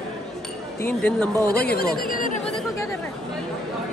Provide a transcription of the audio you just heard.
3 दिन लंबा होगा ये व्लॉग। वो देखो क्या कर रहा है।